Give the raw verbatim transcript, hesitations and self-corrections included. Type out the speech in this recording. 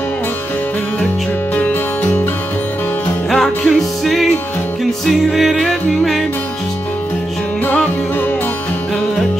Electric blue. I can see, can see that it may be just a vision of you. Electric.